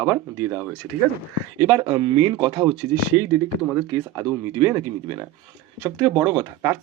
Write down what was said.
আবার দিয়ে দেওয়া হয়েছে, ঠিক আছে? এবার মেন কথা হচ্ছে যে সেই ডেটে কি তোমাদের কেস আদৌ মিটবে নাকি মিটবে না, সবথেকে বড় কথা। তার।